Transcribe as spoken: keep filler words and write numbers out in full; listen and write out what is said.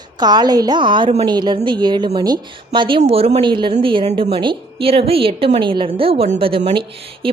காலையில் ஆறு மணியிலேருந்து ஏழு மணி, மதியம் ஒரு மணியிலிருந்து இரண்டு மணி, இரவு எட்டு மணியிலிருந்து ஒன்பது மணி.